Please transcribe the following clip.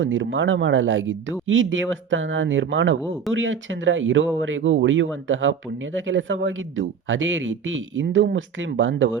ನಿರ್ಮಾಣ ಮಾಡಲಾಗಿದ್ದು, ಈ ದೇವಸ್ಥಾನ ನಿರ್ಮಾಣವು ಸೂರ್ಯ ಚಂದ್ರ ಇರುವವರೆಗೂ ಉಳಿಯುವಂತಹ ಪುಣ್ಯದ ಕೆಲಸವಾಗಿದ್ದು, ಅದೇ ರೀತಿ ಹಿಂದೂ ಮುಸ್ಲಿಂ ಬಾಂಧವರು.